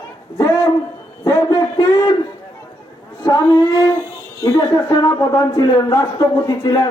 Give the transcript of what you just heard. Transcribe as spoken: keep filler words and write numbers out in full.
যে যে ব্যক্তির স্বামী এদেশের সেনা প্রধান ছিলেন, রাষ্ট্রপতি ছিলেন।